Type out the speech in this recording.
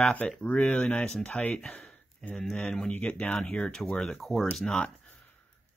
Wrap it really nice and tight, and then when you get down here to where the core is not